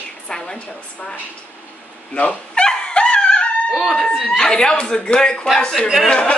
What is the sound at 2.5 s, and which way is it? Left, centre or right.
Dog, left.